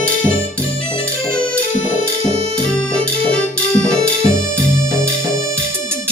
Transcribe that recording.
(no speech)